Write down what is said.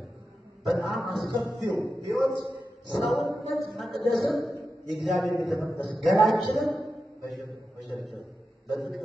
በጣም አስከፊው ሕይወት ሰውነት መቅደስን፣ የእግዚአብሔር ቤተ መቅደስ ገላችንን መሸጥ ነው፣ መሸርሸር ለጥቅም።